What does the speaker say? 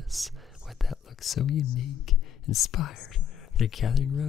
What that looks so unique, inspired. They're gathering around.